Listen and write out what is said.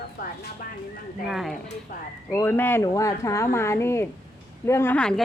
ฝาดหน้าบ้านนี่มั่งแต่ ใช่ ไม่ได้ฝาด โอ้ยแม่หนูอะเช้ามานี่ เรื่องอาหาร